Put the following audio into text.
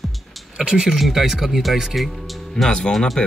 A czym się różni tajska od nietajskiej? Nazwą na pewno.